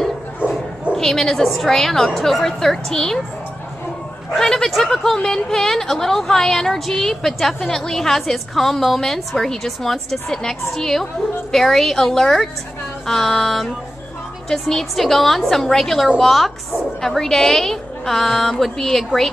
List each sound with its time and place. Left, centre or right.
0.9 s speech: centre
4.4 s a woman's voice: centre